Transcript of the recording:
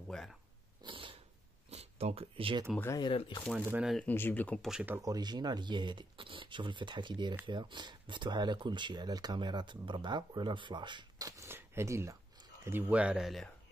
واعرة. Donc جات مغايرة الاخوان. دابا أنا نجيب لكم pochette ال originale، هي هذه. شوف الفتحة كي دايرة فيها، مفتوحة على كل شيء، على الكاميرات بربعه وعلى الفلاش. هذه لا، هذه واعرة عليها.